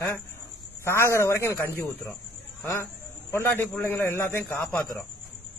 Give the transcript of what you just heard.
சாகிற வரைக்கும் கஞ்சி ஊத்துறோம். பொண்டாட்டி பிள்ளைங்களை எல்லாத்தையும் காப்பாத்துறோம்.